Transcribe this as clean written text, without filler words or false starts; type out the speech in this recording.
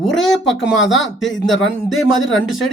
ஒரே பக்கமாக தான் இதே மாதிரி ரெண்டு சைடு.